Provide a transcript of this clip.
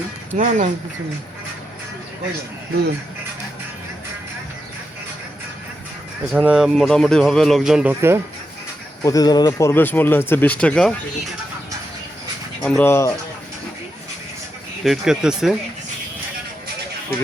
না না, কিছু নেই। দুজন। এখানে মোটামুটিভাবে লোকজন ঢোকে। প্রতিজনের প্রবেশ মূল্য হচ্ছে 20 টাকা। আমরা টিকিট কাটতেছি।